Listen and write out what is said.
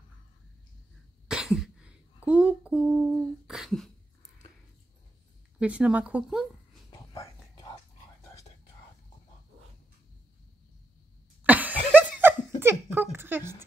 Kuckuck. Willst du noch mal gucken? Guck mal in den Garten rein, da ist der Garten, guck mal. Der guckt richtig.